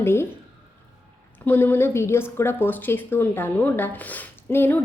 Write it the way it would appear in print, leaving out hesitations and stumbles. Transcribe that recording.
ముందు ముందు వీడియోస్ కూడా పోస్ట్ చేస్తూ ఉంటాను. నేను.